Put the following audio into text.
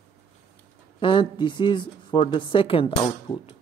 And this is for the second output.